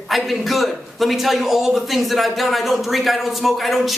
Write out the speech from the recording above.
I've been good. Let me tell you all the things that I've done. I don't drink, I don't smoke, I don't cheat.